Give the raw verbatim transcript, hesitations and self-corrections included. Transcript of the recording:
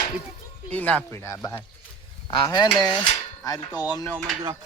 ઈ ના પીડા બાય. આ હે ને, આ રીતે ઓમ ને ઓમ જ.